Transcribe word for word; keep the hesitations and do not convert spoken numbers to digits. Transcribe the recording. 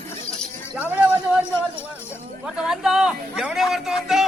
எவனோ வந்து வந்து ஒருத்தன் வந்தோம். எவனோ ஒருத்தன் வந்தா.